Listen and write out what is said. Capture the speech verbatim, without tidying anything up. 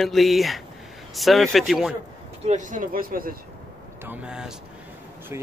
Currently seven fifty-one. Dude, I just sent a voice message. Dumbass. So.